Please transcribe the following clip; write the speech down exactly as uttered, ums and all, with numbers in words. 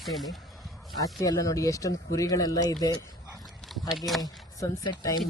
ಹೇಳಿ. ಆಚೆ ಎಲ್ಲ ನೋಡಿ, ಎಷ್ಟೊಂದು ಕುರಿಗಳೆಲ್ಲ ಇದೆ. ಹಾಗೆ ಸನ್ಸೆಟ್ ಟೈಮ್.